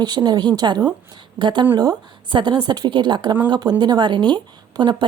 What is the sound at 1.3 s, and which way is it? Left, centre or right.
A woman's voice, right.